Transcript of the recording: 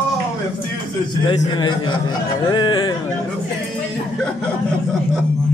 Merci, monsieur. Merci, merci, merci. Merci.